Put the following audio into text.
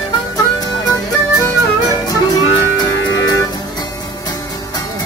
(no speech)